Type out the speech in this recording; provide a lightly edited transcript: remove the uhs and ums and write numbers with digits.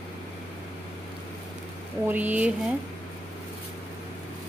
और ये है।